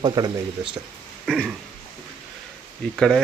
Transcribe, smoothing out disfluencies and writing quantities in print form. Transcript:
ಕಡಿಮೆ ಆಗಿದೆ ಅಷ್ಟೆ. ಈ ಕಡೆ.